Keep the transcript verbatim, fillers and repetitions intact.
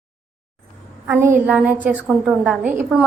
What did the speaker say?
అని ఇలానే చేసుకుంటూ ఉండాలి. ఇప్పుడు.